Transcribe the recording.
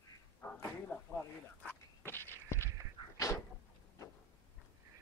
അറിയില്ല, അത്ര അറിയില്ല.